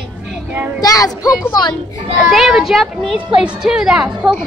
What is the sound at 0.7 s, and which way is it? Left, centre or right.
Speech, left.